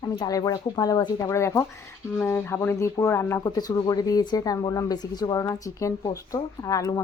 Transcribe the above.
আমি তালের বড়া খুব ভালোবাসি। তারপরে দেখো শ্রাবণী দিয়ে পুরো রান্না করতে শুরু করে দিয়েছে। তাই আমি বললাম বেশি কিছু করো না, চিকেন পোস্ত আর আলু।